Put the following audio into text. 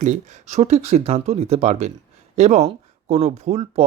সঠিক সিদ্ধান্ত নিতে পারবেন এবং কোনো ভুল পথ।